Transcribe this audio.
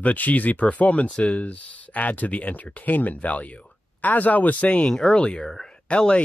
The cheesy performances add to the entertainment value. As I was saying earlier, L.A.